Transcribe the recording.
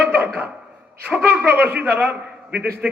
দরকার। সকল প্রবাসী যারা বিদেশ থেকে।